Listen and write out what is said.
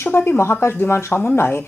বিশ্বব্যাপী মহাকাশ বিমান সমন্বয়ে।